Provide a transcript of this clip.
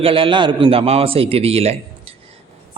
எல்லாம் இருக்கும் இந்த அமாவாசை திதியில்.